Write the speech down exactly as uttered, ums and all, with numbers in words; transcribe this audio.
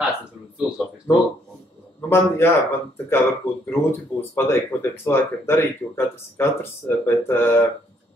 Kāds tas varbūt filozofisks Nu, Nu, man, jā, man tā kā varbūt grūti būs pateikt, ko tiem cilvēkiem darīt, jo katrs ir katrs, bet uh,